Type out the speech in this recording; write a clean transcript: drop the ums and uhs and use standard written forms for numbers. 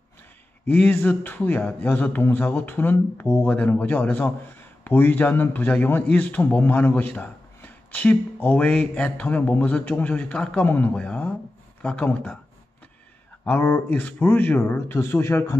Is to야. 여기서 동사고 to는 보어가 되는 거죠. 그래서 보이지 않는 부작용은 is to 뭐뭐 하는 것이다. Chip away at 하면 뭐뭇을 조금씩 조금씩 깎아먹는 거야. 깎아먹다. Our exposure to social